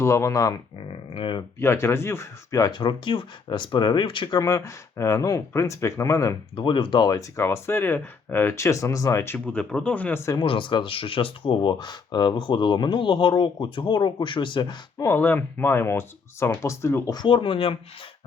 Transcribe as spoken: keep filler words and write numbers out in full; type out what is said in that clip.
Вона п'ять разів в п'ять років е, з переривчиками. Е, Ну, в принципі, як на мене, доволі вдала і цікава серія. Е, Чесно, не знаю, чи буде продовження серії. Можна сказати, що частково е, виходило минулого року, цього року щось. Ну, але маємо ось саме по стилю оформлення.